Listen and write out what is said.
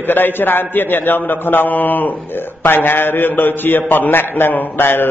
ក្តីច្រើនទៀតញាតិញោម នៅក្នុងបញ្ហារឿងដូចជាប៉ុណ្ណៈនឹងដែល។